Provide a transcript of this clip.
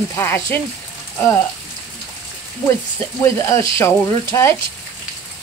Compassion with a shoulder touch.